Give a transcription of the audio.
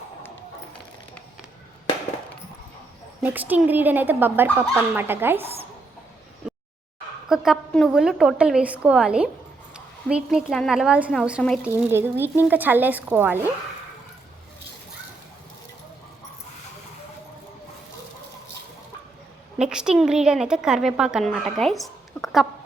Next ingredient అయితే బొబ్బరి పప్పు అనమాట గైస్. ఒక కప్ నువ్వులు టోటల్ వేసుకోవాలి. వీటిని ఇట్లా నలవాల్సిన అవసరం అయితే ఏం లేదు. వీటిని ఇంకా చల్లేసుకోవాలి. నెక్స్ట్ ఇంగ్రీడియంట్ అయితే కరివేపాకు అనమాట గైస్. ఒక కప్.